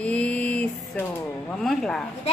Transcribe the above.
Isso, vamos lá.